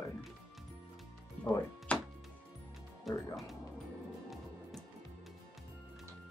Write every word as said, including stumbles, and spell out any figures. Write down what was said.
Oh wait, there we go.